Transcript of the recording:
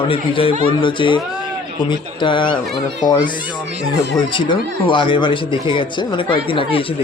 বিজয় বললো যে কুমিরটা মানে ফলস বলছিল, ও আগের বার এসে দেখে গেছে, মানে কয়েকদিন আগে এসে।